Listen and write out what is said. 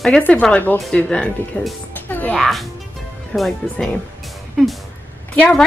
I guess they probably both do then because Yeah. they're like the same. Yeah, right.